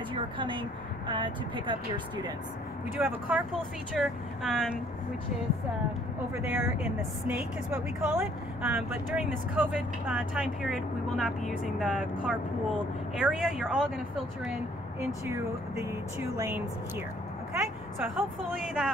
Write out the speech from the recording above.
As you're coming to pick up your students. We do have a carpool feature, which is over there in the snake is what we call it. But during this COVID time period, we will not be using the carpool area. You're all going to filter in into the two lanes here. Okay, so hopefully that